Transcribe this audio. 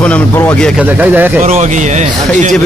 من البرواقيه كذاك هيدا يا أخي. برواقيه إيه. يجيب.